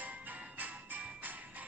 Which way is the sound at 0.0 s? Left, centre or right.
Right.